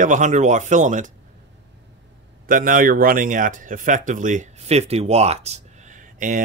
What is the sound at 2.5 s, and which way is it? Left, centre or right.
Speech, right.